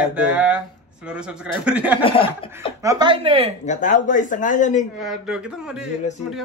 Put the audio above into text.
Ada seluruh subscribernya. Ngapain nih? Nggak tahu, gue iseng aja nih. Aduh, kita mau di